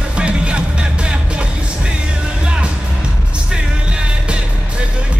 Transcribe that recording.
Baby out with that bathwater, you still alive, still at it, nigga.